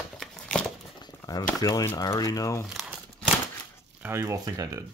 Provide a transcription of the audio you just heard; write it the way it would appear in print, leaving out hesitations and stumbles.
I have a feeling I already know how you all think I did.